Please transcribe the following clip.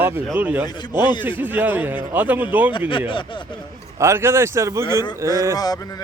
Abi dur ya. 18 ya ya. Adamın doğum günü ya. Arkadaşlar bugün Ferruh abinin.